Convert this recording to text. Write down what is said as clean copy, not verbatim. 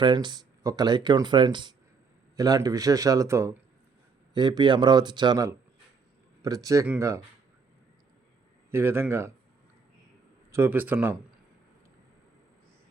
Friends, ఒక like ఇవ్వండి friends. ఇలాంటి విశేషాలతో ఏపీ అమరావతి ఛానల్ ప్రత్యేకంగా ఈ విధంగా చూపిస్తున్నాం.